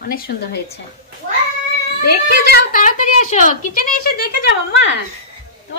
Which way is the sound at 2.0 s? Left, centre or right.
Left.